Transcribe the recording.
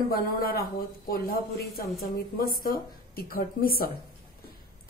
बनवणार आहोत कोल्हापुरी चमचमीत मस्त तिखट मिसळ.